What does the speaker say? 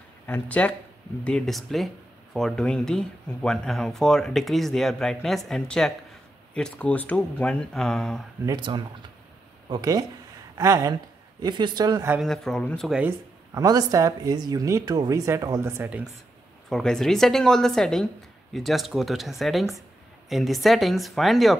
and check the display for doing the one for decrease their brightness and check it goes to 1 nits or not. Okay, and if you're still having the problem, so guys, another step is you need to reset all the settings. For guys resetting all the settings, you just go to the settings. In the settings, find the